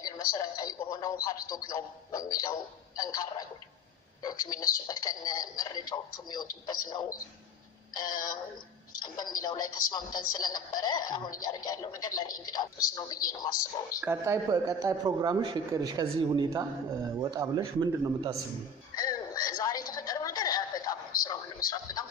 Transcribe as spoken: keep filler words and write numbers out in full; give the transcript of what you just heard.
ግን መሰረታዊ በሆነው hard talk ነው በሚለው፣ ጠንካራ ጉዳዮች የሚነሱበት፣ ከነ መረጃዎቹ የሚወጡበት ነው በሚለው ላይ ተስማምተን ስለነበረ አሁን እያደረገ ያለው ነገር ለእኔ እንግዳ ነው ብዬ ነው የማስበው። ቀጣይ ቀጣይ ፕሮግራምሽ፣ እቅድሽ ከዚህ ሁኔታ ወጣ ብለሽ ምንድን ነው የምታስቢው? ዛሬ የተፈጠረው ነገር በጣም ስራውን ለመስራት በጣም